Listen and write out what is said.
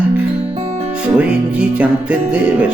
Своїм дітям ти дивиш.